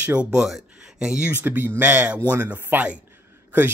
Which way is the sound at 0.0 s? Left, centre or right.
Centre.